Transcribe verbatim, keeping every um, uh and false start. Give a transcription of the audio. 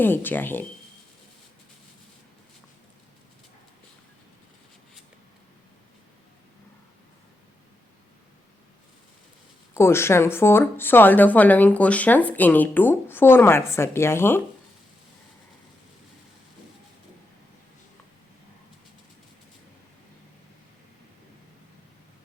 लिहायचे आहे. Question four, solve the following questions, any two, four मार्क्ससाठी आहे.